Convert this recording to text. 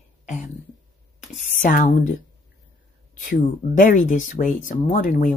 sound to bury this way. It's a modern way.